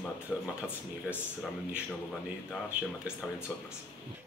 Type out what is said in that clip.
მათაც მიიღეს რამე მნიშვნელოვანი და შემატეს თავიანთ ცოდნას.